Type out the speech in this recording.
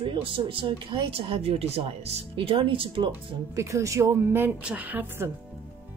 Real, so it's okay to have your desires. You don't need to block them because you're meant to have them.